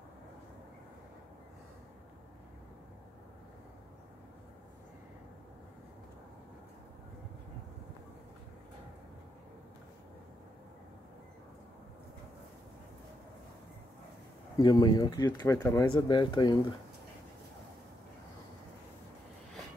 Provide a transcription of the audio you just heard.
E amanhã eu acredito que vai estar mais aberto ainda.